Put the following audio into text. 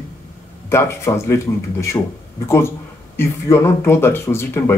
That translating into the show. Because if you are not told that it was written by